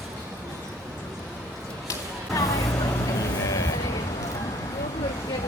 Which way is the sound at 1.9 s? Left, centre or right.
Left.